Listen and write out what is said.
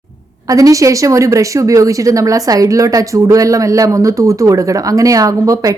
അതിനുശേഷം ഒരു ബ്രഷ് ഉപയോഗിച്ചിട്ട് നമ്മൾ ആ സൈഡിലോട്ട് ആ ചൂടുവെള്ളം എല്ലാം ഒന്ന് തൂത്ത് കൊടുക്കണം. അങ്ങനെ ആകുമ്പോൾ